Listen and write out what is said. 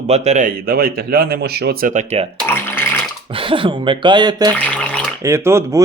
Батареї. Давайте глянемо, що це таке. Вмикаєте, і тут буде.